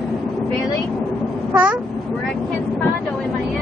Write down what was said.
Bailey? Huh? We're at Ken's condo in Miami.